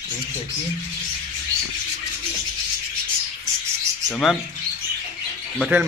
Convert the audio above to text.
زي ما أنتم شايفين. تمام. مكان.